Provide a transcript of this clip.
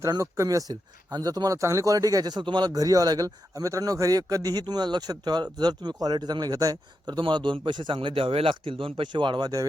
मित्रांनो कमी असेल. आणि जर तुम्हाला चांगली क्वालिटी घ्यायची असेल, तुम्हाला घरी यावं लागेल. आणि मित्रांनो, घरी कधीही तुम्हाला लक्षात ठेवा, जर तुम्ही क्वालिटी चांगली घेताय तर तुम्हाला दोन पैसे चांगले द्यावे लागतील, दोन पैसे वाढवा द्यावे.